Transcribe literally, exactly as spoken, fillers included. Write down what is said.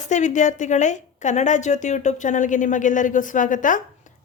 ನಮಸ್ತೆ ವಿದ್ಯಾರ್ಥಿಗಳೇ, ಕನ್ನಡ ಜ್ಯೋತಿ ಯೂಟ್ಯೂಬ್ ಚಾನಲ್ಗೆ ನಿಮಗೆಲ್ಲರಿಗೂ ಸ್ವಾಗತ.